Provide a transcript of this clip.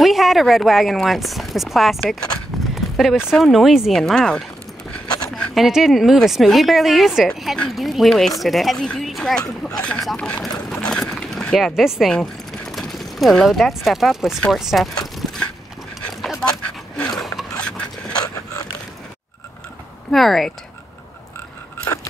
We had a red wagon once. It was plastic, but it was so noisy and loud. And it didn't move as smooth. We barely used it. Heavy duty. We wasted it. Heavy duty to where I could put my softball. Yeah, this thing, I'm gonna load that stuff up with sports stuff. All right.